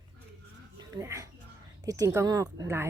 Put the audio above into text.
เนี่ย ที่จริงก็งอกหลาย